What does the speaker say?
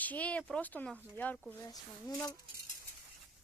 Чи просто на гноярку весну. Ну, на.